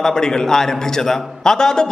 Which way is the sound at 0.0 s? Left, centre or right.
Centre.